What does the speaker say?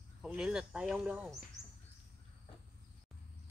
Không đến lượt tay ông đâu.